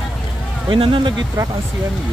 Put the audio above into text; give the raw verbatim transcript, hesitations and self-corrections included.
Uy, nanalagi truck ang C M U.